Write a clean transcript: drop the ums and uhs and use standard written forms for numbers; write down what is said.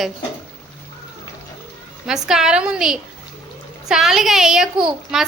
మస్తు కారం ఉంది. చాలుగా వేయకు.